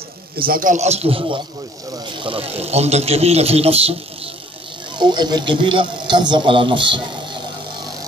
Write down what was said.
إذا قال أصله هو عمدة قبيلة في نفسه أو أمير قبيلة كذب على نفسه.